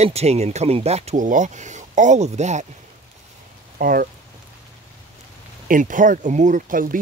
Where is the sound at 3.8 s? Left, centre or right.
Right.